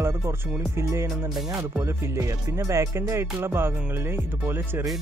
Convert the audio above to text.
Colour കുറച്ചും കൂടി fill ചെയ്യണമെന്നുണ്ടെങ്കിൽ അതുപോലെ ഫില്ല് ചെയ്യുക. പിന്നെ വേക്കന്റ് ആയിട്ടുള്ള ഭാഗങ്ങളിൽ ഇതുപോലെ ചെറിയ